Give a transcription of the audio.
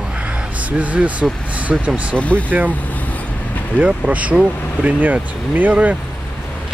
В связи с этим событием я прошу принять меры.